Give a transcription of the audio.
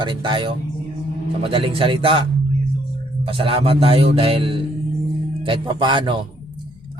Rin tayo. Sa madaling salita, pasalamat tayo dahil kahit papaano.